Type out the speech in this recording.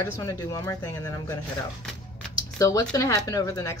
I just want to do one more thing and then I'm going to head out. So what's going to happen over the next